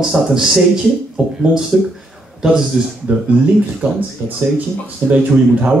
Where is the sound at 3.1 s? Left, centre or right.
Right.